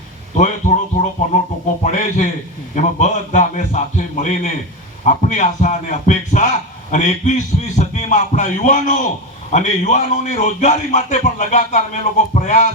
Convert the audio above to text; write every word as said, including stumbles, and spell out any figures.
તોય થોડો થોડો પન્નો ટૂંકો પડે છે. એમાં બધા અમે સાથે મળીને આપણી આશા અને અપેક્ષા અને એકવીસમી સદીમાં આપણા યુવાનો અને યુવાનોની રોજગારી માટે પણ લગાતાર અમે લોકો પ્રયાસ.